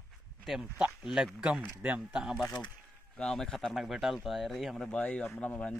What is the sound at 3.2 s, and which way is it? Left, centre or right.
A man's voice, centre.